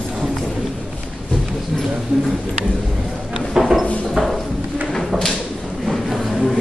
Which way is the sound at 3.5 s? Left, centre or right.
Centre.